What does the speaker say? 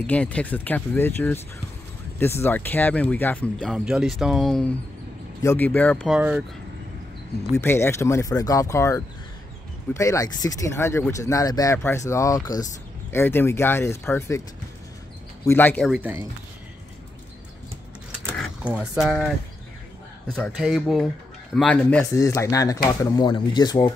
Again, Texas Camp Adventures. This is our cabin we got from Jellystone Yogi Bear Park. We paid extra money for the golf cart. We paid like $1,600, which is not a bad price at all because everything we got is perfect. We like everything. Go inside. It's our table. Mind the mess, it is like 9 o'clock in the morning. We just woke